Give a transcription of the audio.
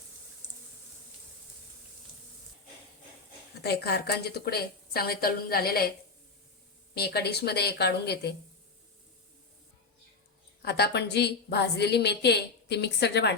आता हे खारकांचे तुकडे चांगले तळून झालेले आहेत. मी एका डिशमध्ये हे काढून घेते. आता आपण जी भाजलेली मेथी आहे ती मिक्सरच्या भांड्यात.